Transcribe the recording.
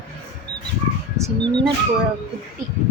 சின்ன குட்டி.